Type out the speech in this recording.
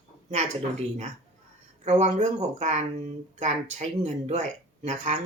น่าจะดูดีนะ ระวังเรื่องของการใช้เงินด้วยนะคะ